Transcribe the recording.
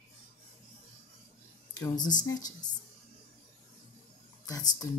Goons and snitches. That's the